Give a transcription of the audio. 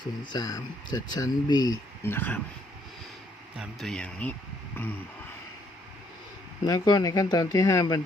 03 จัดชั้น B นะครับ ตามตัวอย่างนี้ แล้วก็ในขั้นตอนที่ 5 บัน